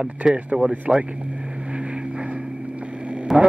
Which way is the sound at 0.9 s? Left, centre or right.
Right.